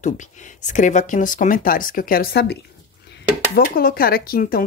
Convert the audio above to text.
Escreva aqui nos comentários que eu quero saber. Vou colocar aqui, então,